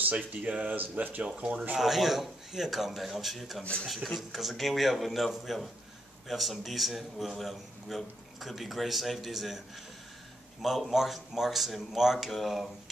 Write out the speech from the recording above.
Safety guys left y'all corners for a while? He'll come back. I'm sure he'll come back. Because again, we have enough. We have some decent. We could be great safeties, and Marks and Mark.